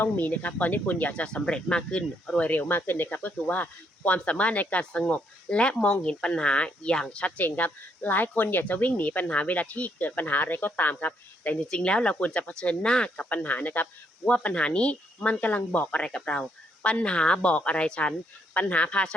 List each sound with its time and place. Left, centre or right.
0.0 s speech: left
2.4 s speech: left
11.7 s speech: centre
13.3 s speech: left
16.0 s speech: centre